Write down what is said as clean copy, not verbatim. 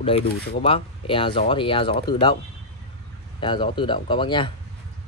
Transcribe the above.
Đầy đủ cho các bác. E gió thì e gió tự động, e gió tự động các bác nha.